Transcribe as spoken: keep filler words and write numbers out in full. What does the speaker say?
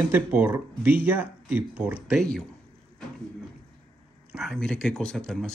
Por Villa y por Tello. Ay, mire qué cosa tan más.